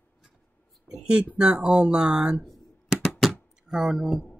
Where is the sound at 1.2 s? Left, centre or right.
Centre.